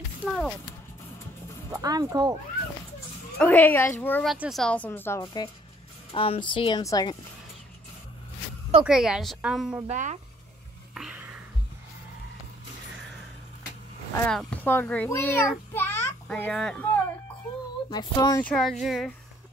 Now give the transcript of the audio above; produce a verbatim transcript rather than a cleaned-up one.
Snuggled. But I'm cold. Okay, guys, we're about to sell some stuff, okay? Um, see you in a second. Okay, guys, um, we're back. I got a plug right here. We are back. I got my phone charger.